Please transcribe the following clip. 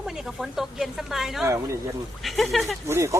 มื้อนี้ก็ฝนตกเย็นสบายเนาะ เออมื้อนี้เย็น มื้อนี้